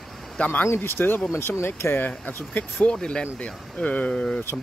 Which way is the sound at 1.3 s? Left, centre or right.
Left.